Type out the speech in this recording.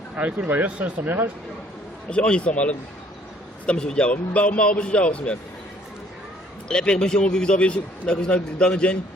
Ale kurwa, jest sens tam jechać? Znaczy oni są, ale co tam się działo? Mało, mało by się działo w sumie. Lepiej jakbym się mówił, widzowie, już jakoś na dany dzień.